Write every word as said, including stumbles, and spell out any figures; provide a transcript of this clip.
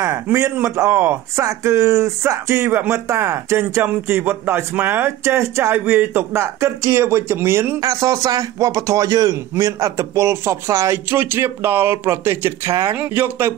មានមិត្តល្អ សគឺសជីវមិត្តា ចិញ្ចឹមជីវិតដោយស្មើ ចេះចាយវាយទុកដាក់ គិតជាវិជ្ជមាន។ អក្សរសាស្ត្រវប្បធម៌យើងមានឥទ្ធិពលផ្សព្វផ្សាយជ្រួយជ្រាបដល់ប្រទេសជិតខាងយកទៅ។